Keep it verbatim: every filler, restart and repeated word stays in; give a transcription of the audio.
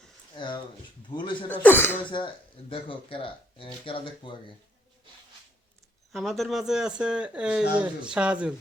আহ, ভুল হয়েছে না শুদ্ধ হয়েছে দেখো, কেরা এ, কেরা দেখবো আগে। আমাদের মাঝে আছে এই যে শাহাজুল। শাহাজুল।